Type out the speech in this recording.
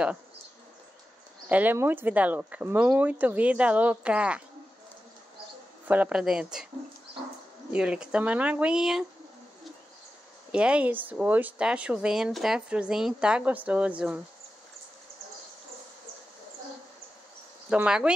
Ó. Ela é muito vida louca, muito vida louca. Foi lá pra dentro. E o Lick tomando uma aguinha. E é isso. Hoje tá chovendo, tá friozinho, tá gostoso. Tomar aguinha.